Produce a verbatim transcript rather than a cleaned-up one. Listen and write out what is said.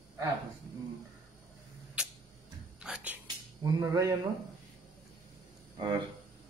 Ah, pues. mm, Una raya, ¿no? A ver.